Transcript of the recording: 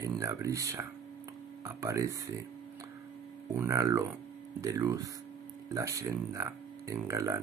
En la brisa aparece un halo de luz, la senda engalana.